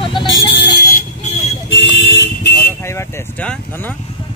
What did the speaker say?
ଘର ଖାଇବା ଟେଷ୍ଟ। ହଁ ଧନ।